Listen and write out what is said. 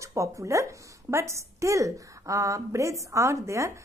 Popular, but still breads are there.